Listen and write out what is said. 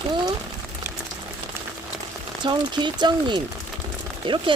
정길정님 이렇게.